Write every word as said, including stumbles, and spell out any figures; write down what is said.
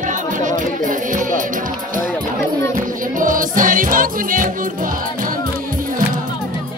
Mose arimo kunegurwa na Miriyamu.